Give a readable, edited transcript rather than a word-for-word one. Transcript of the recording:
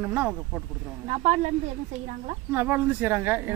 அவங்க போட்டு கொடுத்துருவாங்க. நபார்ட்லேருந்து எதுவும் செய்கிறாங்களா? நபார்ட்லேருந்து செய்கிறாங்க.